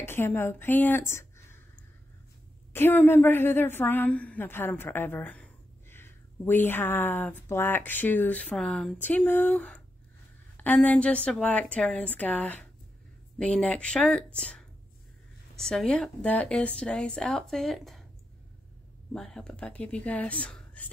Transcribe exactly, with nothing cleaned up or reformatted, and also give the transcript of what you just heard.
Camo pants. Can't remember who they're from. I've had them forever. We have black shoes from Temu. And then just a black Terra and Sky V-neck shirt. So yeah, that is today's outfit. Might help if I give you guys